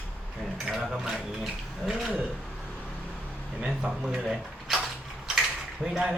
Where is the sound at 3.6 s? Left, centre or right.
Centre.